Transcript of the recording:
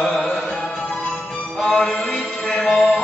歩いても。